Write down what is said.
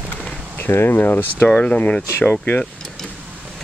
Okay, now to start it, I'm going to choke it.